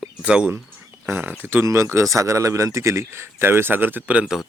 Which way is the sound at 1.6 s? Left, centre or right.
Right.